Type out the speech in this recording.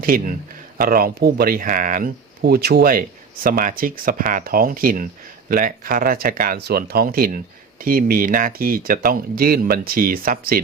ถิ่น รองผู้บริหาร ผู้ช่วย สมาชิกสภาท้องถิ่น และข้าราชการส่วนท้องถิ่นที่มีหน้าที่จะต้องยื่นบัญชีทรัพย์สิน